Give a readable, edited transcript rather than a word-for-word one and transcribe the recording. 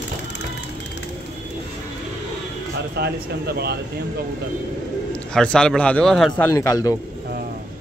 हर साल इसके अंदर बढ़ा देते हैं हम कबूतर। हर साल बढ़ा दो और हर साल निकाल दो। हाँ।